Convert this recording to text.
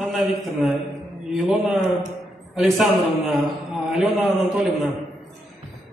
Анна Викторовна, Илона Александровна, Алена Анатольевна.